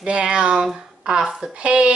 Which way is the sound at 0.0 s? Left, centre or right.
Centre.